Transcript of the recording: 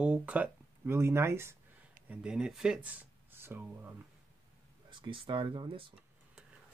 Cut really nice, and then it fits. So let's get started on this one.